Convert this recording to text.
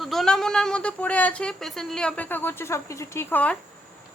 দোনামোনার মধ্যে পড়ে আছে, পেশেন্টলি অপেক্ষা করছে সব কিছু ঠিক হওয়ার।